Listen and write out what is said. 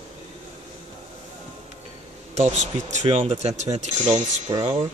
Top speed 320 km per hour.